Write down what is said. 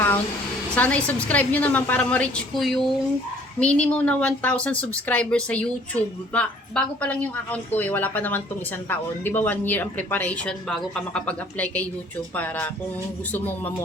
Sana i-subscribe nyo naman para ma-reach ko yung minimum na 1,000 subscribers sa YouTube. Bago pa lang yung account ko eh, wala pa naman tong isang taon. Di ba 1 year ang preparation bago ka makapag-apply kay YouTube para kung gusto mong.